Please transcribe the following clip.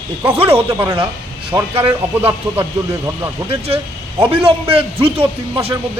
এ কখনো হতে পারে না। সরকারের অপদার্থতার জন্য এ ঘটনা ঘটেছে। অবিলম্বে দ্রুত 3 মাসের মধ্যে।